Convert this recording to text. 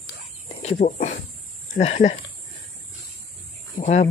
Thank you po. Lah, lah. Mukha.